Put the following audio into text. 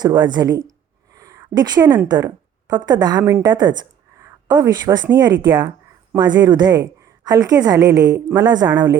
सुरुवात झाली. दीक्षेनंतर फक्त 10 मिनिटातच अविश्वसनीयरित्या माझे हृदय हलके झालेले मला जाणवले.